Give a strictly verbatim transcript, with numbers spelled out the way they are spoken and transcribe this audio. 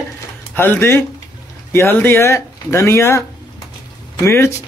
हल्दी, ये हल्दी है, धनिया, मिर्च।